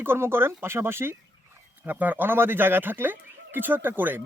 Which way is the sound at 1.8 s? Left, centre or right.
Right.